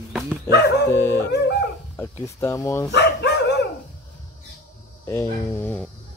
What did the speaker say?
Aquí estamos en